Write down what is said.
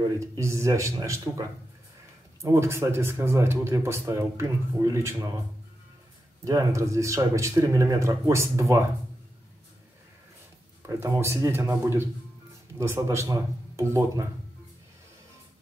Говорить, изящная штука. Вот, кстати сказать, вот я поставил пин увеличенного диаметра. Здесь шайба 4 мм, ось 2. Поэтому сидеть она будет достаточно плотно.